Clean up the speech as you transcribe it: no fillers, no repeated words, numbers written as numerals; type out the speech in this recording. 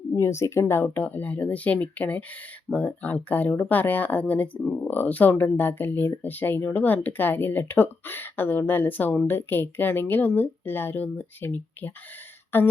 Music ഉണ്ടാവും കേട്ടോ. എല്ലാവരും ഒന്ന് ക്ഷമിക്കണേ. ആൾക്കാരോട് പറയാം അങ്ങനെ സൗണ്ട് ഉണ്ടാക്കല്ലേ, പക്ഷെ അതിനോട് പറഞ്ഞിട്ട് കാര്യമില്ല കേട്ടോ. അതുകൊണ്ട് നല്ല സൗണ്ട് കേൾക്കുകയാണെങ്കിൽ ഒന്ന് എല്ലാവരും ഒന്ന് ക്ഷമിക്കുക.